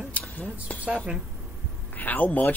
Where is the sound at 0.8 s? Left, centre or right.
Centre.